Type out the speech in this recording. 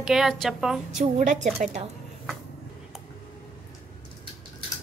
അച്ചപ്പം. ചൂടച്ചപ്പെട്ടോ.